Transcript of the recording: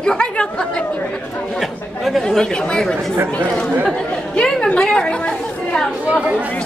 Right on. Look at Give him a mirror. He wants to see how it looks.